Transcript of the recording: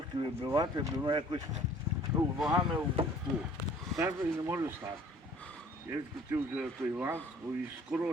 Вибивати, бо воно якось, ну, ногами в ту. Перший не може стати. Я відкрутив вже той ланц, бо і скоро.